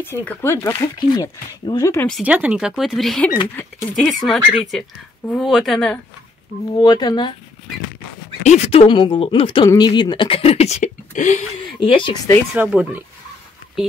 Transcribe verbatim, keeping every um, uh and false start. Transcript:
Никакой отбраковки нет. И уже прям сидят они какое-то время. Здесь, смотрите. Вот она. Вот она. И в том углу. Ну, в том не видно, короче. Ящик стоит свободный. И